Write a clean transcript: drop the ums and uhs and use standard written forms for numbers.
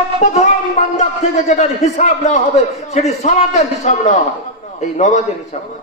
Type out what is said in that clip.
প্রথম বান্দার থেকে যেটার হিসাব নেওয়া হবে সেটি সালাতের হিসাব নেওয়া হবে, এই নামাজের হিসাব।